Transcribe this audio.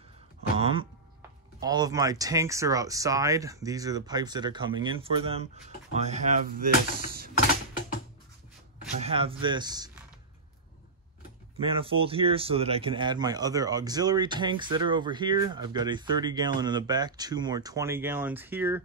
All of my tanks are outside. These are the pipes that are coming in for them. I have this manifold here so that I can add my other auxiliary tanks that are over here. I've got a 30 gallon in the back, two more 20 gallons here.